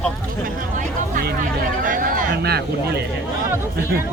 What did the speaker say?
นี่นี่ข้างหน้าคุณนี่แหละ